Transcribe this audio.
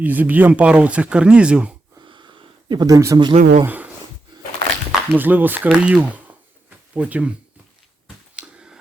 І зіб'ємо пару цих карнізів. І подивимося, можливо, з країв потім.